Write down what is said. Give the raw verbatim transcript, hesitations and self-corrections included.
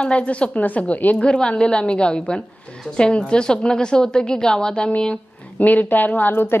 बांधायचं स्वप्न सगळं. एक घर बांधलेलं आम्ही गावी, पण त्यांचं स्वप्न कसं होतं की गावात आम्ही, मी रिटायर आलो तरी.